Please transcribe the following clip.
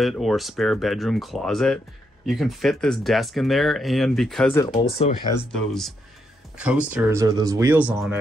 Or spare bedroom closet. You can fit this desk in there, and because it also has those coasters or those wheels on